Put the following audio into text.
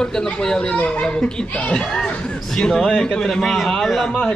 Porque no podía abrir la boquita. No, es que entre más habla, más se